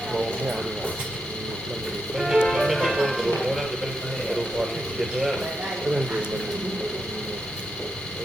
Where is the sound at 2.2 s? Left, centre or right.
Centre.